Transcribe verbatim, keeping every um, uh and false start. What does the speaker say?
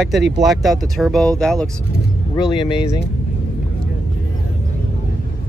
Fact that he blacked out the turbo, that looks really amazing.